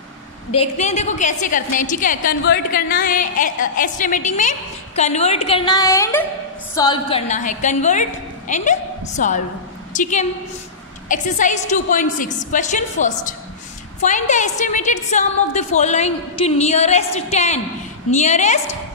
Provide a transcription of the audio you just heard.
देखते हैं, देखो कैसे करते हैं, ठीक है। कन्वर्ट करना है एस्टिमेटिंग में, कन्वर्ट करना है एंड सॉल्व करना है, convert and solve, ठीक है। Exercise 2.6, question first, find the estimated sum of the following to nearest 10, nearest।